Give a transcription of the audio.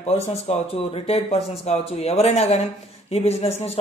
Persons కావచ్చు, retired persons కావచ్చు, ఎవరైనా కానీ ఈ బిజినెస్ని.